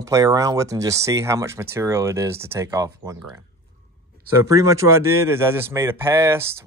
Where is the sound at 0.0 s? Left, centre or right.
Right.